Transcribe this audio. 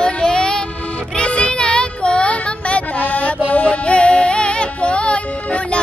Prisina.